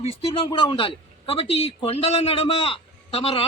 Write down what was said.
విస్తీర్ణం కూడా ఉండాలి. కాబట్టి ఈ కొండల నడుమ తమ